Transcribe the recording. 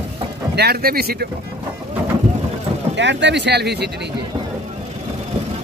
نیٹ تے وی سٹ، نیٹ تے وی سیلفی سٹنی جے۔